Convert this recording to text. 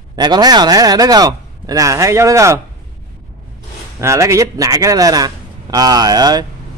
Nè con thấy không? Thấy nè, đứt không? Nè, thấy dấu đứt không? Nè, lấy cái vít nại cái đó lên nè. Trời ơi.